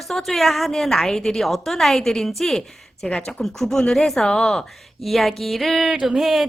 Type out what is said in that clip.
써줘야 하는 아이들이 어떤 아이들인지 제가 조금 구분을 해서 이야기를 좀 해.